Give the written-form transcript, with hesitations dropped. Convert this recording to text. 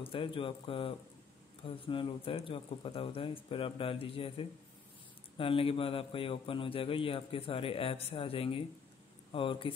होता है जो आपका पर्सनल होता है, जो आपको पता होता है, इस पर आप डाल दीजिए। ऐसे डालने के बाद आपका ये ओपन हो जाएगा। ये आपके सारे ऐप्स आ जाएंगे और किस।